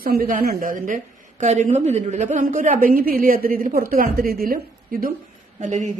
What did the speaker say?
സംവിധാനമുണ്ട്. അതിന്റെ കാര്യങ്ങളും ഇതിന്റെ ഉള്ളിൽ. അപ്പൊ നമുക്കൊരു അഭംഗി ഫീൽ ചെയ്യാത്ത രീതിയിൽ, പുറത്ത് കാണാത്ത രീതിയിൽ ഇതും നല്ല രീതിയിൽ.